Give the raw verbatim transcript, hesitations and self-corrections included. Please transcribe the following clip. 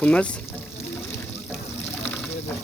Emas.